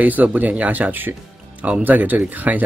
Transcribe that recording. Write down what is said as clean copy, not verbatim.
黑色部件压下去。好，我们再给这里看一下。